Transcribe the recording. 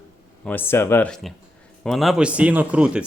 Ось ця верхня. Вона постійно крутиться.